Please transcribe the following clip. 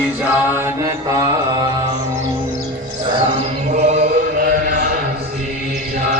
जानताम्।